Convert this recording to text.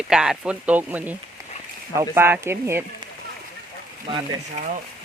อากาศฝนตกมื้อนี้ เขาปลาเก็บเห็ด มาแต่เช้า